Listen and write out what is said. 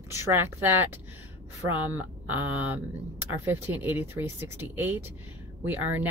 Track that from our 1583.68. We are now.